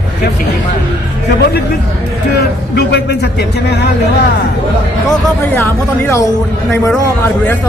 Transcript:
ครับ เสี่ยโบ๊ทลึกๆคือดูเป็น step ใช่ไหมฮะหรือว่า ก็พยายามเพราะตอนนี้เราในมวยรอบ RWS.